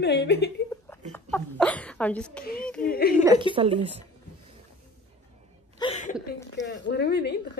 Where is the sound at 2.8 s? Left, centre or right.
Left.